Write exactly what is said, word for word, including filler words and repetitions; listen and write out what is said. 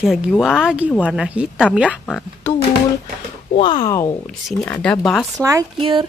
Huggy Wuggy warna hitam ya, mantul. Wow, di sini ada Buzz Lightyear.